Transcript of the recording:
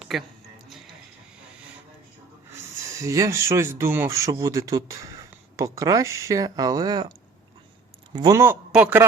Я щось думав, що буде тут покраще, але воно покраще.